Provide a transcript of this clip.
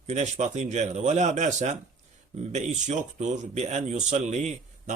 Güneş batıncaya kadar. Ve la ba'se, beis yoktur. Bi en yusalli.